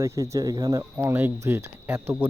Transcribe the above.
দেখি যে এখানে অনেক ভিড়, এত।